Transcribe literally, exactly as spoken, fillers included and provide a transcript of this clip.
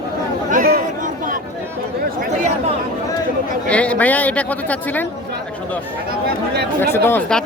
এ ভাইয়া, এটা কত চাচ্ছিলেন? একশো দশ। একশো দশ। দাঁত।